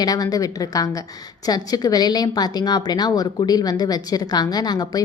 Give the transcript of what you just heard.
இடம் வந்து விட்டுருக்காங்க. சர்ச்சுக்கு வெளியிலையும் பார்த்தீங்க அப்படின்னா ஒரு குடில் வந்து வச்சுருக்காங்க. நாங்கள் போய்